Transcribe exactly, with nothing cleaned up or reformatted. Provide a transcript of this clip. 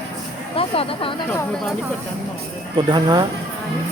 ต้องก่อนนะคะต้องก่อนเลยนะคะ กดดันนะ